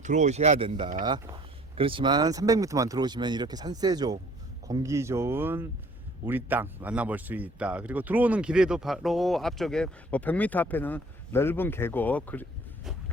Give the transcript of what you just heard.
들어오셔야 된다. 그렇지만 300m만 들어오시면 이렇게 산세조 공기 좋은 우리 땅 만나볼 수 있다. 그리고 들어오는 길에도 바로 앞쪽에 뭐 100m 앞에는 넓은 계곡.